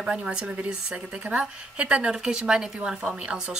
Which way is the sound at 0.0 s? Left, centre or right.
Centre.